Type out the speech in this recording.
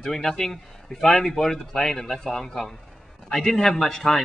Doing nothing, we finally boarded the plane and left for Hong Kong. I didn't have much time.